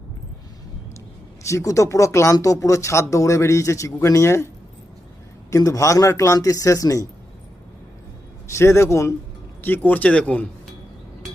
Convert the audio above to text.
চিকু তো পুরো ক্লান্ত, পুরো ছাদ দৌড়ে বেরিয়েছে চিকুকে নিয়ে, কিন্তু ভাগনার ক্লান্তির শেষ নেই। সে দেখুন কি করছে দেখুন।